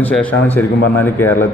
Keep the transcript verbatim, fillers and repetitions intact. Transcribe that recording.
ശേഷമാണ് ശരിക്കും പറഞ്ഞാൽ കേരളത്തിൽ.